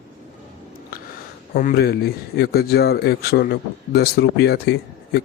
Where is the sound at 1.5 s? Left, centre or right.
Left.